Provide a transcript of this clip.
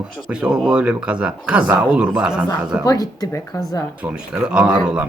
İşte o böyle bir kaza. Kaza olur bazen kaza. Kupa gitti be kaza. Sonuçları ağır olan.